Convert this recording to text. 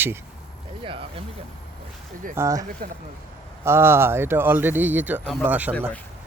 এটা অলরেডি ইয়ে, মাশাআল্লাহ।